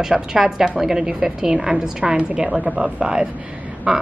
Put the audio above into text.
Push-ups. Chad's definitely gonna do 15. I'm just trying to get like above 5.